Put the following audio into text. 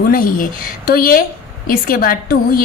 नहीं है। तो ये इसके बाद 2, ये।